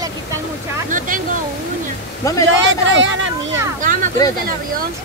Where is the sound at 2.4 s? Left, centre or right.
Right.